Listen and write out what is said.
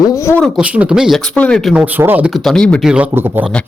ஒவ்வொரு கொஸ்டினுக்குமே எக்ஸ்பிளனேட்டரி நோட்ஸோட அதுக்கு தனி மெட்டீரியலாக கொடுக்க போறாங்க.